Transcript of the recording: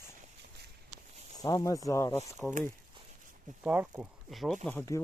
Саме зараз, коли у парку жодного білого.